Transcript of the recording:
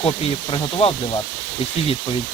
Копії приготував для вас і всі відповіді.